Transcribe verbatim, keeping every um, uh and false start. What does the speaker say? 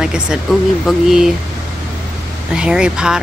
Like I said, Oogie Boogie, a Harry Potter.